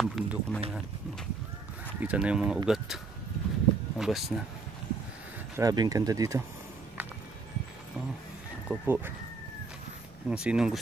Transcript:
Bundok na yan. Kita na yung mga ugat. Mabas na. Grabing ganda dito. Oh, ako po. Kung sinong gusto.